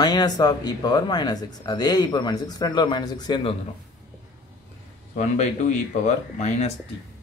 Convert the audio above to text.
Minus of e power minus x. அதே e power minus X ஃப்ரண்டில் ஒரு minus X சேர்ந்து வந்துடும். 1 by 2 e power minus t.